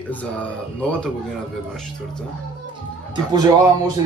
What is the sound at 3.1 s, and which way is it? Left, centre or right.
Speech, centre.